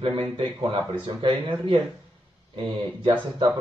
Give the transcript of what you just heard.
Simplemente con la presión que hay en el riel, ya se está